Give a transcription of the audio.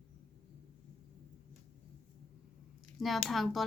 แนวทางตัว